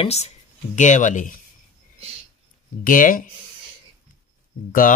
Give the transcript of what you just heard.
Friends गे वाले, गे, गा।